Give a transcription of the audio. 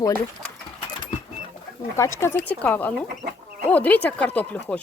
Волю. Ну, качка зацікава, ну. О, дивіться, як картоплю хоче.